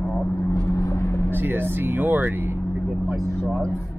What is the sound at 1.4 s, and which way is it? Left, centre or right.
Speech, right.